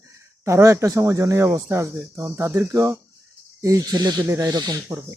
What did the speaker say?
তারাও একটা সময় যখন এই অবস্থা আসবে, তখন তাদেরকেও এই ছেলেপেলেরা এরকম করবে।